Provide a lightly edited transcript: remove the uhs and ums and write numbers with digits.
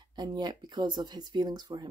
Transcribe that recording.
And yet, because of his feelings for him,